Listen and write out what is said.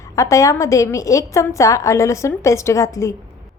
आता यामध्ये मी 1 चमचा आलं लसूण पेस्ट घातली.